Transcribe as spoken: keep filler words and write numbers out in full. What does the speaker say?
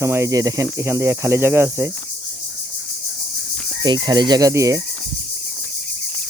সময় যে দেখেন এখান দিয়ে খালি জায়গা আছে, এই খালি জায়গা দিয়ে।